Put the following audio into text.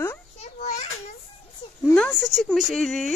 Nasıl çıkmış Elif?